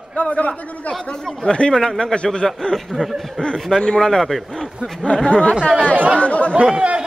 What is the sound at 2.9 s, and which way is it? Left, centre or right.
Speech, centre.